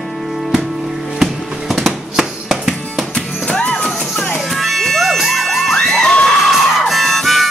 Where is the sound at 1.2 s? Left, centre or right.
Centre.